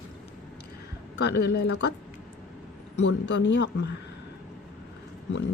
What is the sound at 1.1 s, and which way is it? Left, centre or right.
Speech, left.